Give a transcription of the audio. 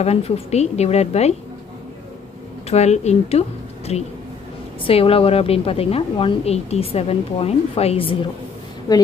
750 divided by 12 into 3. So எவ்வளோ வரும் அப்படின்னு பார்த்தீங்கன்னா 187.50.